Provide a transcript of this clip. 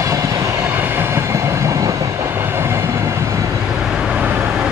(no speech)